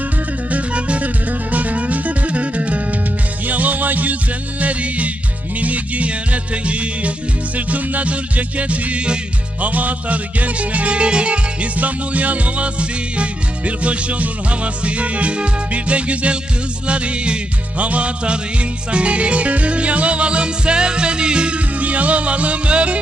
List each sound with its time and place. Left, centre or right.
0.5 s music: right